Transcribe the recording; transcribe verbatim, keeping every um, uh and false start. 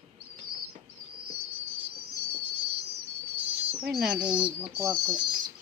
すごいなるワクワク。